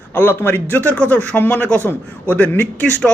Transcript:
আল্লাহ তোমার ইজ্জতের কসম, সম্মানের কসম, ওদের নিকৃষ্ট।